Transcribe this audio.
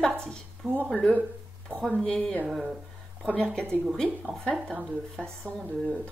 Parti pour le première catégorie, en fait, hein, de façon de